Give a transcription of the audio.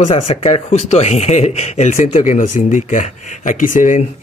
Vamos a sacar justo el centro que nos indica. Aquí se ven.